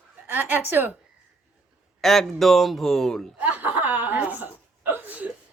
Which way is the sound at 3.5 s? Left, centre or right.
Right.